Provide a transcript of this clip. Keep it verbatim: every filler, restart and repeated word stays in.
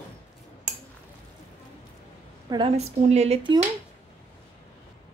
बड़ा मैं स्पून ले लेती हूँ।